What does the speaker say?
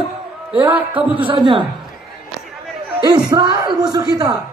Ya keputusannya. Israel musuh kita.